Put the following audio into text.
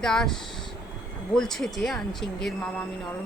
দাস বলছে যে আনসিংহের মামা আমি।